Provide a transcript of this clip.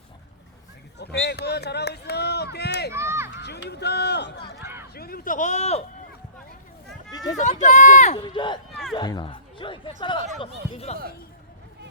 오케이, good, 잘하고 있어. 오케이. 지훈이부터. 지훈이부터 go. 민준, 민준, 민준, 민준, 민준. 태인아. 지훈이 계속 따라가. 민준아.